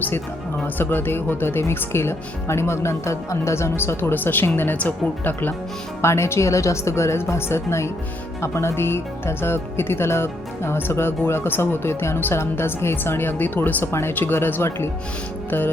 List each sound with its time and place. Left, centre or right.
0.6 s speech: left
4.1 s speech: left
6.0 s speech: left
15.4 s music: left